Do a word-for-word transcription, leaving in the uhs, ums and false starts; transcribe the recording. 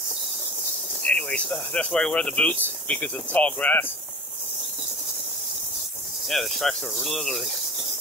Anyways, uh, that's why I wear the boots, because of the tall grass. Yeah, the tracks are literally